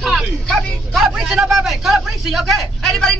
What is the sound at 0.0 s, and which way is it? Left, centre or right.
Vehicle, centre.